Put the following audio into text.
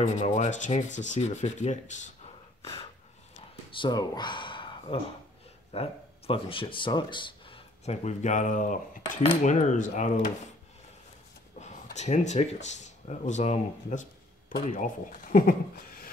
My last chance to see the 50X. So, that fucking shit sucks. I think we've got 2 winners out of 10 tickets. That was, that's pretty awful.